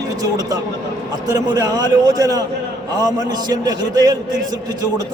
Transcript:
കൊടുത്ത, അത്തരമൊരു ആലോചന ആ മനുഷ്യന്റെ ഹൃദയത്തിൽ സൃഷ്ടിച്ചു കൊടുത്ത.